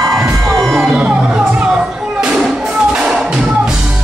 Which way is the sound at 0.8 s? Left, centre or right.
Centre.